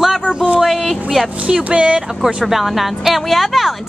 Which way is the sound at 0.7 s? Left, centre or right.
Centre.